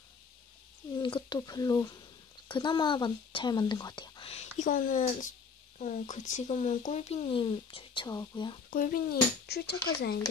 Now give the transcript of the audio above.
이것도 별로 그나마 잘 만든 것 같아요. 이거는 지금은 꿀비님 출처고요. 꿀비님 출처까지는 아닌데.